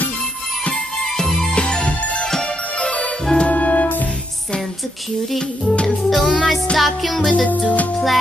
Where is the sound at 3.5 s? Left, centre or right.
Left.